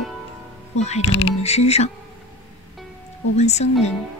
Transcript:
祸害到我们身上。我问僧人。